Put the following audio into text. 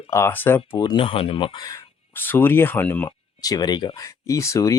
ఆశాపూర్ణ హనుమ, సూర్య హనుమ. చివరిగా ఈ సూర్య.